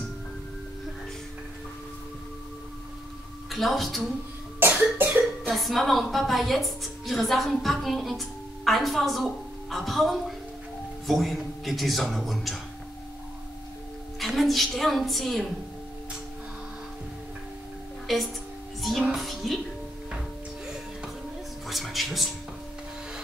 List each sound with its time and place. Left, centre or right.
3.4 s a woman's voice: centre
4.9 s cough: right
5.5 s a woman's voice: centre
14.2 s a woman's voice: centre
18.0 s a woman's voice: centre
18.8 s music: centre
20.6 s music: centre